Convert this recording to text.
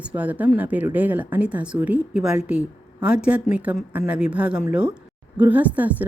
స్వాగతం. నా పేరు డేగల అనితా సూరి. ఇవాల్టి ఆధ్యాత్మికం అన్న విభాగంలో గృహస్థాశ్రమ.